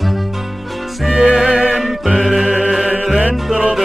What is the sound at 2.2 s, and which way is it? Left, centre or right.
Music, centre.